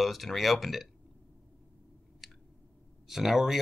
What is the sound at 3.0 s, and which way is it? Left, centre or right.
Speech, centre.